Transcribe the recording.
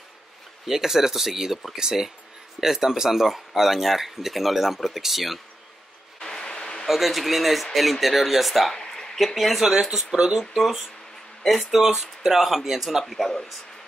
Y hay que hacer esto seguido porque ya está empezando a dañar de que no le dan protección. Ok, chiquilines, el interior ya está. ¿Qué pienso de estos productos? Estos trabajan bien, son aplicadores.